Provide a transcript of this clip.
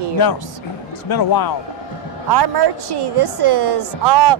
No, it's been a while. Armuchee, this is all.